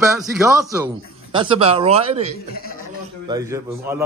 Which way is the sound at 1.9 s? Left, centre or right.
Right.